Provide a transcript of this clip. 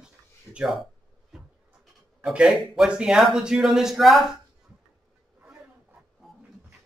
Good job. Okay, what's the amplitude on this graph?